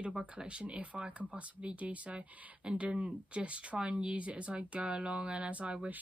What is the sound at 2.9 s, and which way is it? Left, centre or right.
Speech, right.